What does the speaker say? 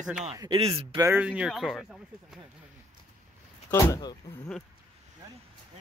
It's not. It is better than your car. Close that hoe. Ready?